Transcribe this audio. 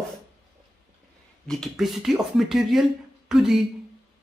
The capacity of material to the